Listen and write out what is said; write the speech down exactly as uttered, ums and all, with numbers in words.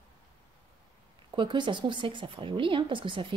Quoique, ça se trouve sec, ça fera joli, hein, parce que ça fait